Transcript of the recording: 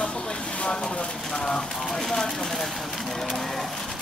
外行きます。お願いしますね。